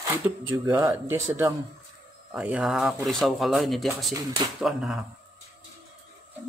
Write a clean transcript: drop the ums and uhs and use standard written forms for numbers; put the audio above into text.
Hidup juga, dia sedang, ya, aku risau kalau ini dia kasih himpit tu anak.